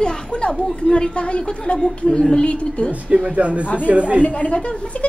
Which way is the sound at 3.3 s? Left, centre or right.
Right.